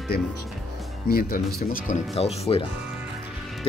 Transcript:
Mientras no estemos conectados fuera.